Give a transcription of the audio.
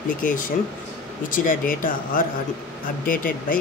Application which the data are updated by.